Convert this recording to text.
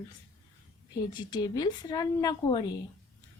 Vegetables রান্না করে।